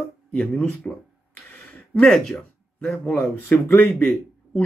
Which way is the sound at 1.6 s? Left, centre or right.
Left.